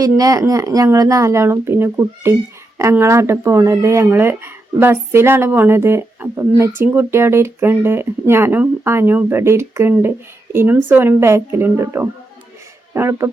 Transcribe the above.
പിന്നെ ഞങ്ങൾ നാലാളും പിന്നെ കുട്ടി ഞങ്ങളാട്ടോ പോണത്. ഞങ്ങൾ ബസ്സിലാണ് പോണത്. അപ്പം ഉമ്മച്ചിയും കുട്ടിയും അവിടെ ഇരിക്കുന്നുണ്ട്, ഞാനും അനു ഇവിടെ ഇരിക്കുന്നുണ്ട്, ഇനും സോനും ബാക്കിലുണ്ട് കേട്ടോ. ഞങ്ങളിപ്പോൾ.